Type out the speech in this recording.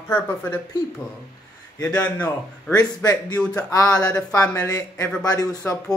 Purple for the people. You don't know. Respect due to all of the family, everybody who support.